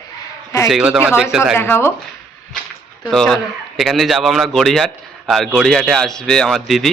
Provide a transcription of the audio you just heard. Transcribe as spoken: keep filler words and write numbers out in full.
সেগুলো হ্যাঁ, কি কি হবে তোমরা দেখতে সব থাকবে। দেখাবো। তো তো চলো। এখান দিয়ে যাবো আমরা গড়িয়াহাট, আর গড়িয়াহাটে আসবে আমার দিদি।